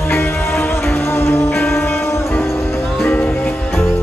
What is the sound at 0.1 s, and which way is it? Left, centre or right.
Music, left.